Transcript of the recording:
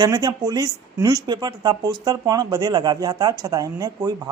તેમણે ત્યાં police, newspaper તથા પોસ્ટર પણ બધે લગાવ્યા હતા, છતાં એમને કોઈ ભાવ.